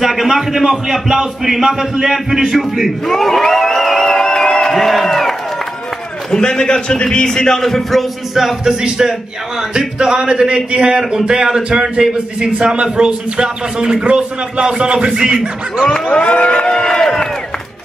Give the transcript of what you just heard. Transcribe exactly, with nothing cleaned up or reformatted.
Sagen, macht mal ein bisschen Applaus für ihn, macht ein bisschen Lärm für den Schaufli. Yeah. Und wenn wir gerade schon dabei sind, auch noch für Frozen Stuff, das ist der Typ da an, der nette Herr, und der an den Turntables, die sind zusammen Frozen Stuff, also einen grossen Applaus auch noch für sie.